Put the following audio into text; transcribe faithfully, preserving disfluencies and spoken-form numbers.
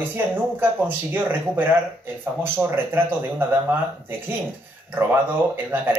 Policía nunca consiguió recuperar el famoso retrato de una dama de Klimt, robado en una galería.